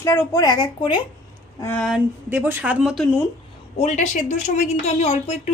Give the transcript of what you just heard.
মশলার ওপর এক এক করে দেবো স্বাদ মতো নুন। ওলটা সেদ্ধর সময় কিন্তু আমি অল্প একটু।